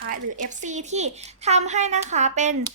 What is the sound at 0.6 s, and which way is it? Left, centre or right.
A child's voice, centre.